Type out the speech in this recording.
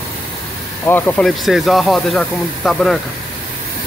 Ó, que eu falei pra vocês, ó a roda já como tá branca.